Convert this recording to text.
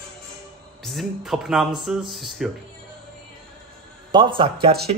Bizim tapınağımızı süslüyor. Balzac gerçeğini.